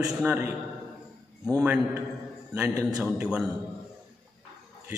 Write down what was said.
Revolutionary movement 1971.